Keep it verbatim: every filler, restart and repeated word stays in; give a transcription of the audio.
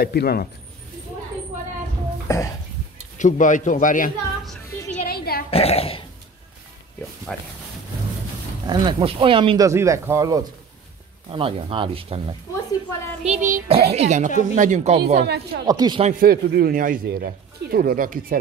Egy pillanat. Csukd be ajtó, várjál. Tibi, gyere ide! Jó, várjál. Ennek most olyan, mint az üveg, hallod? Na, nagyon, hál' Istennek. Tibi! Igen, akkor megyünk avval. A kislány föl tud ülni a izére. Tudod, akit szeret.